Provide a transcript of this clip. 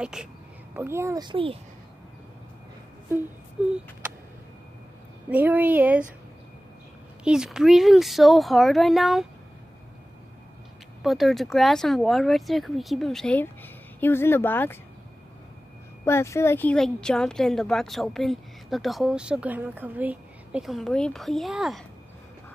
But yeah, let's see. There he is. He's breathing so hard right now. But there's grass and water right there. Can we keep him safe? He was in the box. But I feel like he like jumped and the box opened. Like the hole so Grandma could make him breathe. But yeah.